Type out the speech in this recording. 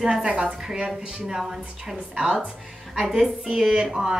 Soon as I got to Korea, because she knew I wanted to try this out. I did see it on